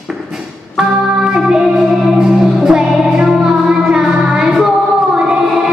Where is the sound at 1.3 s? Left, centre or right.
Centre.